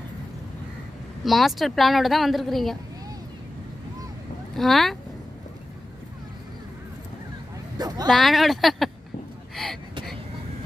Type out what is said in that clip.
Master பிளானோட தான் வந்திருக்கிறீங்க. ஆ, பிளானோட.